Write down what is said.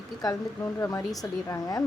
கலந்துக்கணுன்ற மாதிரி சொல்லிடுறாங்க.